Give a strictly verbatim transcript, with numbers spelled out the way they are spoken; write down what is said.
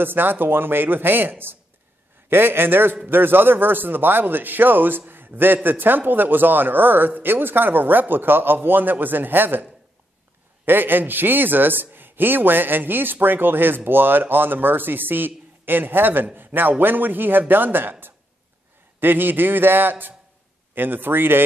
It's not the one made with hands. Okay, and there's, there's other verses in the Bible that shows that the temple that was on earth, it was kind of a replica of one that was in heaven. Okay, and Jesus, he went and he sprinkled his blood on the mercy seat in heaven. Now, when would he have done that? Did he do that in the three days?